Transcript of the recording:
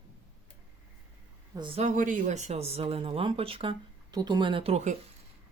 Загорілася зелена лампочка. Тут у мене трохи.